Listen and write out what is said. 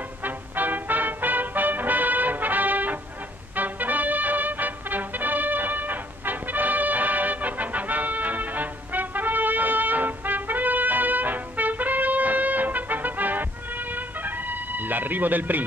L'arrivo del principe.